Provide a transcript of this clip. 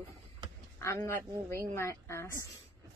I'm not moving my ass.